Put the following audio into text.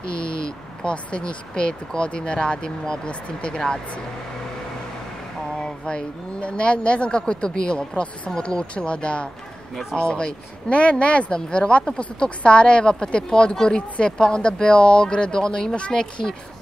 I poslednjih 5 godina radim u oblasti integracije. Ovaj, ne znam kako je to bilo, prosto sam odlučila da. Ne znaš Ovaj, ne znam, verovatno posle tog Sarajeva, pa te Podgorice, pa onda Beograd, ono, imaš neki